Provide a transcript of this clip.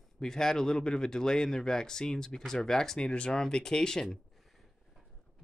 We've had a little bit of a delay in their vaccines because our vaccinators are on vacation.